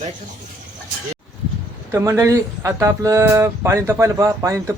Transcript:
तर मंडळी, आता आपलं पाणी तपायला पहा, पाणी.